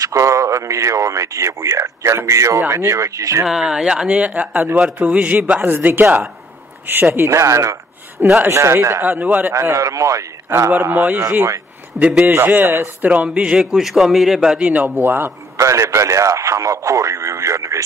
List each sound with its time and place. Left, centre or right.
0.0 s a man's voice: right
3.4 s a man's voice: centre
5.6 s a man's voice: right
7.2 s a man's voice: right
9.2 s a man's voice: right
9.5 s a man's voice: right
10.8 s a man's voice: right
11.9 s a man's voice: right
12.3 s a man's voice: right
13.0 s a man's voice: right
13.7 s a man's voice: centre
14.6 s a man's voice: right
15.5 s a man's voice: right